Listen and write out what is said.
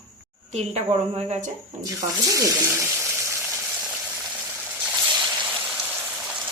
তেলটা গরম হয়ে গেছে, ধোকাগুলো ভেজে নেব।